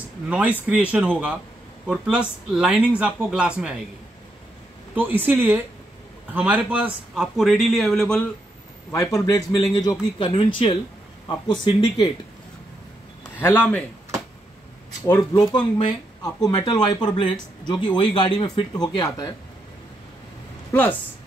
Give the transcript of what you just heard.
Noise creation होगा और plus linings आपको ग्लास में आएगी। तो इसीलिए हमारे पास आपको readily available wiper blades मिलेंगे जो कि कन्वेंशियल आपको सिंडिकेट, हेला में और ब्लोपंग में आपको metal wiper blades जो कि वही गाड़ी में फिट होके आता है। प्लस।